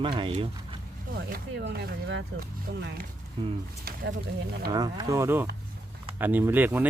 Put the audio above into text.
มาให้อยู่ ก็ FC บางแนวก็สิว่าถูกตรงไหน อืม แต่เพิ่นก็เห็นแล้วล่ะ เอาโชว์ดู อันนี้มันเลขมันใน